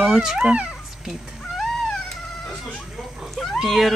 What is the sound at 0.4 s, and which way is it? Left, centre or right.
Speech, right.